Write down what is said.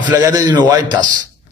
Aflagaadadiina waa intaas.